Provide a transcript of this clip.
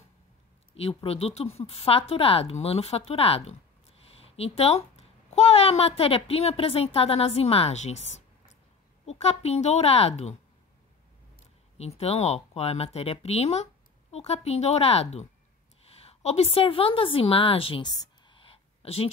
E o produto faturado, manufaturado. Então, qual é a matéria-prima apresentada nas imagens? O capim dourado. Então, ó, qual é a matéria-prima? O capim dourado. Observando as imagens, a gente